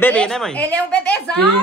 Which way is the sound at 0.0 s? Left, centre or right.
Centre.